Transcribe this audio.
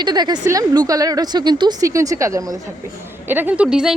এটা দেখাচ্ছিলাম blue colour, ওটা হচ্ছে কিন্তু সিকোয়েন্সের কাজের মধ্যে থাকবে। এটা কিন্তু ডিজাইন।